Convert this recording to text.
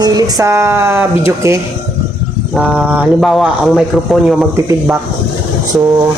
Hilig sa videoke, halimbawa ang microphone nyo magpi-feedback. So,